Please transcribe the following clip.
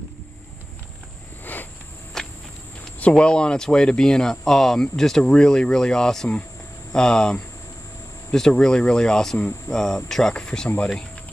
So well on its way to being a just a really, really awesome, truck for somebody.